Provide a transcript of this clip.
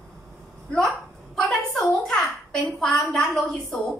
ลดความดันสูงค่ะ เป็นความดันโลหิตสูง